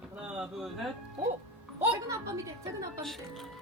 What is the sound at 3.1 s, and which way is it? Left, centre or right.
Speech, centre.